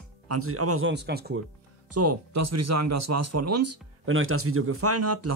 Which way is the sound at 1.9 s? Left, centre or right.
Right.